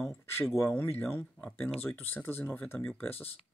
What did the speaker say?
Chegou a 1 milhão, apenas 890 mil peças.